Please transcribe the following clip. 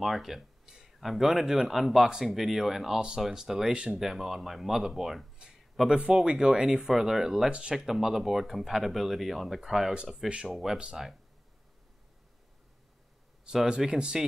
Market. I'm going to do an unboxing video and also installation demo on my motherboard. But before we go any further, let's check the motherboard compatibility on the Kryox official website. So as we can see